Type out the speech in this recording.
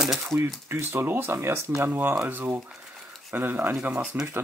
In der Früh düster los am 1. Januar, also wenn er dann einigermaßen nüchtern